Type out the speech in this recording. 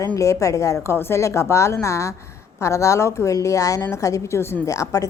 లేపి అడిగారు. కౌసల్య గభాలున పరదాలోకి వెళ్ళి ఆయనను కదిపి చూసింది. అప్పటికి.